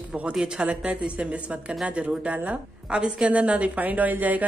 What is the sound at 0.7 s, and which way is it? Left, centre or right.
A woman's voice, right.